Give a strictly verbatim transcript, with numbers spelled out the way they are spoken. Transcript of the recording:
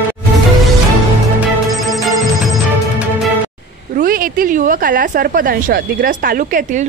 रुई येथील युवकाला सर्पदंश. दिग्रस तालुक्यातील.